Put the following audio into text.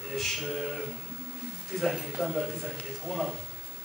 És 12 ember, 12 hónap.